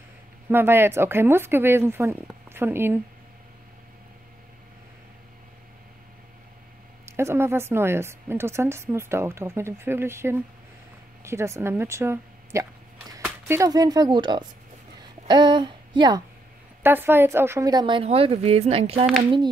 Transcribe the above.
Man war ja jetzt auch kein Muss gewesen von ihnen. Ist immer was Neues. Interessantes Muster auch drauf mit dem Vögelchen. Hier das in der Mitte. Ja. Sieht auf jeden Fall gut aus. Ja. Das war jetzt auch schon wieder mein Haul gewesen. Ein kleiner Mini.